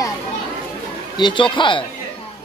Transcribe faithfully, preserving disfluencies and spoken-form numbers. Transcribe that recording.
ये चोखा है।